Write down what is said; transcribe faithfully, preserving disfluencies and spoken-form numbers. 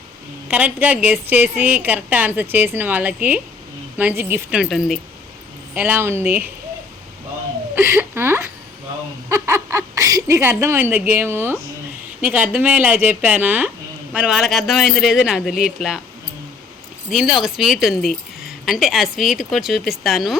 కరెక్ట్గా గెస్ చేసి correct answer చేసిన వాళ్ళకి మంచి గిఫ్ట్ ఉంటుంది. ఎలా ఉంది? ఆ? నీకు అర్థమైందా గేము? నీకు అర్థమయ్యేలా చెప్పానా? మరి వాళ్ళకి అర్థమైంది లేదు, నాకు తెలియట్లా. దీనిలో ఒక స్వీట్ ఉంది, అంటే ఆ స్వీట్ కూడా చూపిస్తాను.